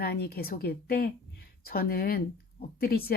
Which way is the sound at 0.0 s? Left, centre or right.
Left.